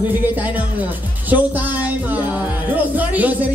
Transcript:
Bibigay tayo ng Showtime Grocery. Grocery.